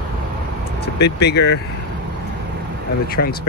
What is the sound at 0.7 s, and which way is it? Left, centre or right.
Speech, left.